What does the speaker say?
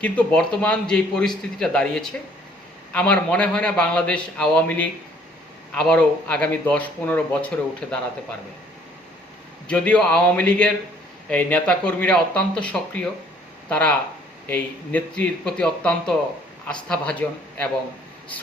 কিন্তু বর্তমান যেই পরিস্থিতিটা দাঁড়িয়েছে, আমার মনে হয় না বাংলাদেশ আওয়ামী লীগ আবারও আগামী 10-15 বছরে উঠে দাঁড়াতে পারবে। যদিও আওয়ামী লীগের এই নেতাকর্মীরা অত্যন্ত সক্রিয়, তারা এই নেত্রীর প্রতি অত্যন্ত আস্থাভাজন এবং।